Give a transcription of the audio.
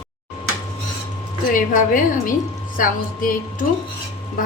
তো এভাবে আমি চামচ দিয়ে একটু।